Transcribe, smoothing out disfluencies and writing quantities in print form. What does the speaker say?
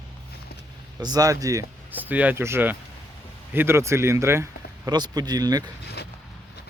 Ззаді стоять уже гідроциліндри, розподільник.